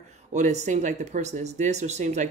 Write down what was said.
or that seems like the person is this, or seems like